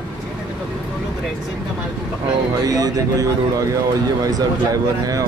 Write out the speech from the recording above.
और भाई ये देखो ये रोड आ गया और ये भाई साहब ड्राइवर हैं।